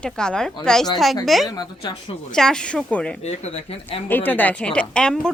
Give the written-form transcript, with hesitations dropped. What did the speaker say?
এটা colour, price থাকবে মাত্র 400 করে। 400 করে। এই একটা দেখেন, এটা দেখেন, এটা।